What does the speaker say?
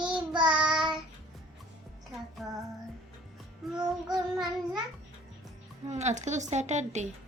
শনিবার, তারপর মঙ্গলবার না? আজকে তো স্যাটারডে।